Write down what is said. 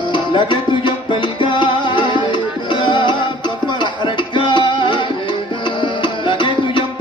لقيته جنب القاع الفرح رقاع، لقيته جنب.